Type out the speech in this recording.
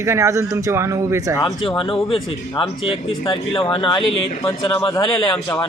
ठिकाणी अजून तुमचे वाहनं उभेच आहे? आमचे वाहनं उभेच आहेत. आमचे 31 तारखेला वाहनं आलेले आहेत, पंचनामा झालेला आहे आमच्या वाहन.